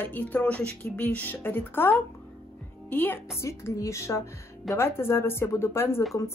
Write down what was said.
І трошечки більш рідка, і світліша. Давайте зараз я буду пензликом.